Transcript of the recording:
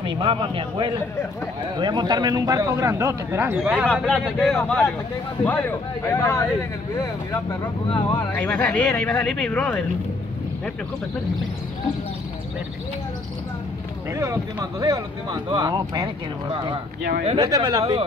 Mi mamá, mi abuela. Voy a montarme en un barco grandote, esperando. Hay más plata, aquí hay más plata, aquí hay más Mario, ahí va a salir en el video, mira, perrón con una vara. Ahí va a salir mi brother. No se preocupe, espere, espere. Sígalo timando, sígalo timando, va. No, espere que no. Présteme la.